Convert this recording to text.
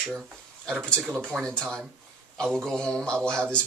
At a particular point in time, I will go home, I will have this.